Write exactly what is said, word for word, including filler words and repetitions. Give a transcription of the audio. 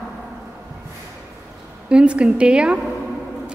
În Scânteia.